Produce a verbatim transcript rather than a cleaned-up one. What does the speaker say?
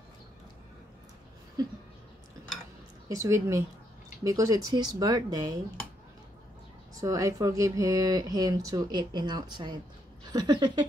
He's with me because it's his birthday. So I forgive her, him to eat in outside.